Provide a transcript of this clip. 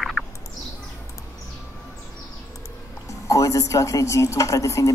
Coisas que eu acredito pra defender.